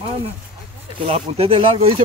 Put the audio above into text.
Que las apunté de largo, dice.